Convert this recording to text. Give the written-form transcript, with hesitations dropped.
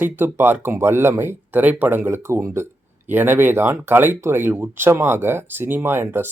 அசைத்துப் பார்க்கும் வல்லமை திரைப்படங்களுக்கு உண்டு. எனவேதான் கலைத்துறையில் உச்சமாக சினிமா என்ற.